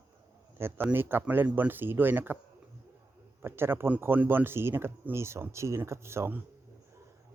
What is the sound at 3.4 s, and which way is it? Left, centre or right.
Speech, right.